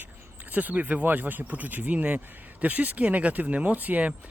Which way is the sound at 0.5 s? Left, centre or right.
Right.